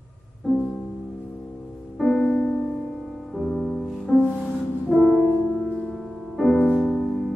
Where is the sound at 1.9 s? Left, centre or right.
Centre.